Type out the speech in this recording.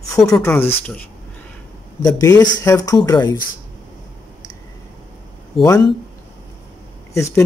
Phototransistor. The base have two drives. One is pin